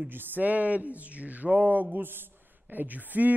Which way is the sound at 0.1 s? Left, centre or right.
Right.